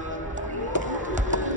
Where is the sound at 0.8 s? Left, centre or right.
Right.